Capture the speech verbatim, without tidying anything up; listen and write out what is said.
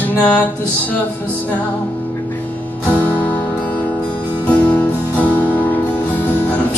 At the surface now. And I'm